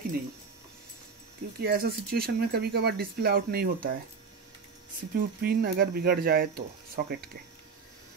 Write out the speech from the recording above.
कि नहीं, क्योंकि ऐसा सिचुएशन में कभी कभार डिस्प्ले आउट नहीं होता है, सीपीयू पिन अगर बिगड़ जाए तो सॉकेट के।